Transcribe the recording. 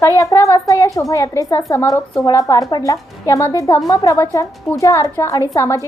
सकाळी 11 वाजता या शोभायात्रेचा समारोप सोहळा पार पडला. यामध्ये धम्म प्रवचन, पूजा अर्चा आणि सामाजिक.